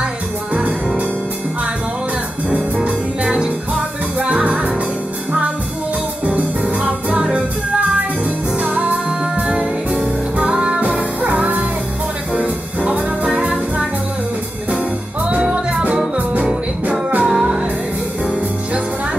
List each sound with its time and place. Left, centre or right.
0.5 s music: centre
2.5 s music: right
6.2 s music: right
8.6 s music: right; by 10.8 s centre
11.2 s music: right
15.2 s music: centre
17.2 s music: centre